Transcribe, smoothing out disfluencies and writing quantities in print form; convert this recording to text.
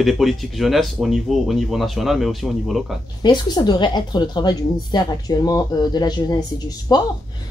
Des politiques jeunesse au niveau national, mais aussi au niveau local. Mais est-ce que ça devrait être le travail du ministère actuellement de la jeunesse et du sport?